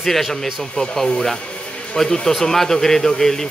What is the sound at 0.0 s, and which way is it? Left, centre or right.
Speech, centre.